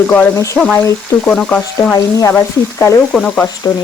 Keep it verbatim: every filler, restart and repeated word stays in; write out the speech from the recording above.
গরমের সময় একটু কোনো কষ্ট হয়নি, আবার শীতকালেও কোনো কষ্ট নেই।